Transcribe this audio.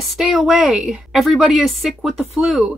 Stay away! Everybody is sick with the flu.